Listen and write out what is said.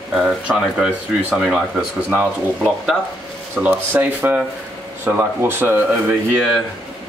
Trying to go through something like this, because now it's all blocked up. It's a lot safer. So like also over here,